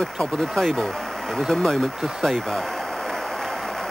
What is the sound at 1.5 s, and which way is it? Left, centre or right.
Speech, centre.